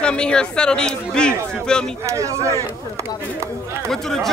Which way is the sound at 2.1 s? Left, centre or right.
Right.